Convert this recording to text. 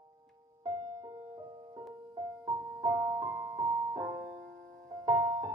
(no speech)